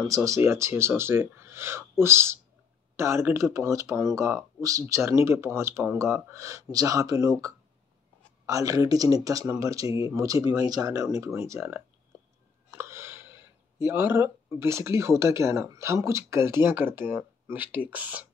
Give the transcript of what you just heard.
500 से या 600 से उस टारगेट पे पहुंच पाऊँगा, उस जर्नी पे पहुंच पाऊँगा जहाँ पे लोग ऑलरेडी जिन्हें 10 नंबर चाहिए, मुझे भी वहीं जाना है, उन्हें भी वहीं जाना है। यार बेसिकली होता क्या है ना, हम कुछ गलतियां करते हैं, मिस्टेक्स।